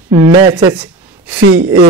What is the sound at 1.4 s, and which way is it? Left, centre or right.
Speech, right.